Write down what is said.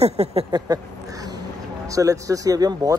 So let's just see, अभी हम बहुत।